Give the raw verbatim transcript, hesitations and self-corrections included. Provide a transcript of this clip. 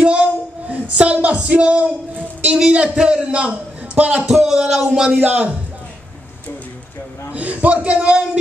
Salvación y vida eterna para toda la humanidad. Porque no envió